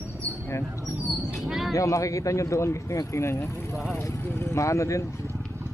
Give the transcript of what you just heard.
Yan. Yan, makikita nyo doon guys, tingnan nyo. Maano din.